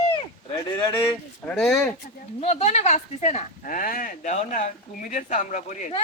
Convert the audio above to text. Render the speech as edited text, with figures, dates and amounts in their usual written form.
Ready ready ready. নদনে বাঁচতেছে না। হ্যাঁ, দাও না, কুমিরের চামড়া পরিয়ে।